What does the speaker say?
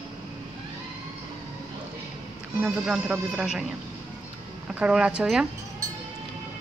No wygląd robi wrażenie. A Karola co je?